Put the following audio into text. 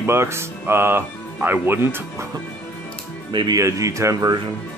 Bucks. I wouldn't. Maybe a G10 version.